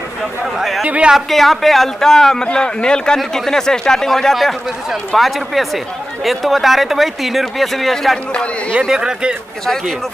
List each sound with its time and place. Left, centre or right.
0.6 s speech: centre
0.8 s speech: right
1.1 s a man's voice: centre
8.8 s speech: centre